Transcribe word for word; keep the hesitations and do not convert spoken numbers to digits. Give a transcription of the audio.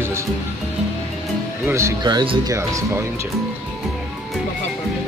Jesus. I'm gonna see Guardians of the Galaxy Volume two.